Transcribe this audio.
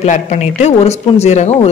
add பண்ணிவிட்டு ஒரு spoon ஜீரகம், ஒரு